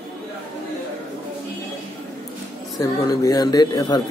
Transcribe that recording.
Symphony V100 FRP।